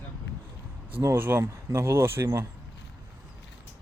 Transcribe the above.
Знову ж вам наголошуємо.